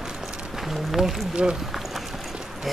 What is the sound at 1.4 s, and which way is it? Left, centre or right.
Speech, right.